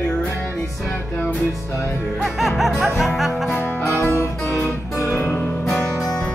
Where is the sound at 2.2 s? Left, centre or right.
Centre.